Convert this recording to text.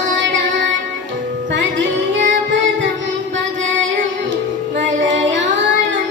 പാടാൻ പതിയ പദം പകരും മലയാളം.